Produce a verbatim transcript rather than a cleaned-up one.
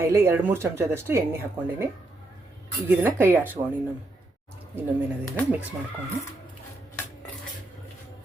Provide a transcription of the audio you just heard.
ಇಲ್ಲಿ ಎರಡು ಮೂರು ಚಮಚದಷ್ಟು ಎಣ್ಣೆ ಹಾಕ್ಕೊಂಡೀನಿ. ಈಗ ಇದನ್ನು ಕೈ ಆಡ್ಸ್ಕೊಂಡು ಇನ್ನೊಮ್ಮೆ ಇನ್ನೊಮ್ಮೆ ಅದನ್ನು ಮಿಕ್ಸ್ ಮಾಡ್ಕೊಂಡು.